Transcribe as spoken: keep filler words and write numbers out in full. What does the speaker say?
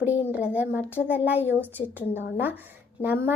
அப்படின்றத மற்றதெல்லாம் யோசிச்சுட்டு இருந்தோன்னா நம்ம.